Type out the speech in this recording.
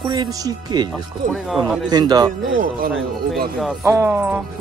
これ LCK ですか？これがフェンダー。のオーバーフェンダー。ああ。